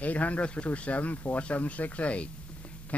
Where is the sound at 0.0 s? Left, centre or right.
Left.